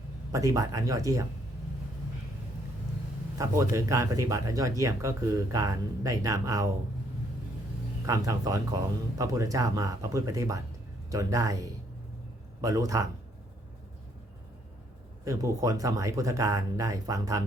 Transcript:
ปฏิบัติอันยอดเยี่ยม ถ้าพูดถึงการปฏิบัติอันยอดเยี่ยมก็คือการได้นำเอา คำสั่งสอนของพระพุทธเจ้ามาประพฤติปฏิบัติจนได้ บรรลุธรรม ซึ่งผู้คนสมัยพุทธกาลได้ฟังธรรม